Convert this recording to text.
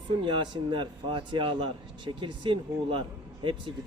Yasinler, Fatihalar, çekilsin hular, hepsi gider.